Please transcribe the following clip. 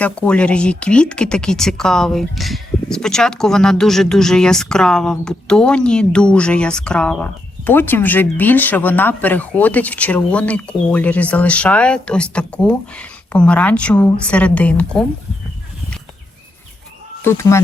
Колір її квітки такий цікавий. Спочатку вона дуже-дуже яскрава в бутоні, дуже яскрава. Потім вже більше вона переходить в червоний колір і залишає ось таку помаранчеву серединку. Тут в мене